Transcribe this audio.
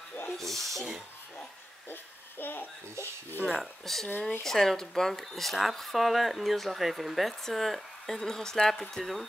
Visje. Visje. Nou, Sven en ik zijn op de bank in slaap gevallen. Niels lag even in bed en nog een slaapje te doen.